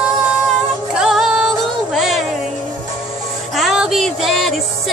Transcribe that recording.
Call away, I'll be there to